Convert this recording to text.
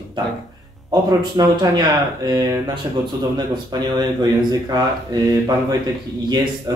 Tak. Oprócz nauczania naszego cudownego, wspaniałego języka, pan Wojtek jest